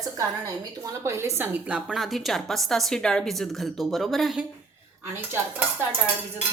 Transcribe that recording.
कारण आहे, मी तुम्हाला पहिलेच सांगितलं, आपण आधी 4-5 तास ही डाळ भिजत घालतो, बरोबर आहे? आणि 4-5 तास डाळ भिजत.